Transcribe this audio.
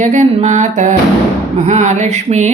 Jaganmata Mahalakshmi.